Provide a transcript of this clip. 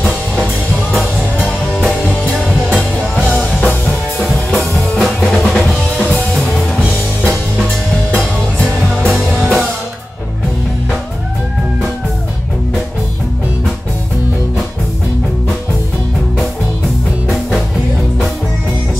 You fall down and then you get back up. You fall down and up. Information.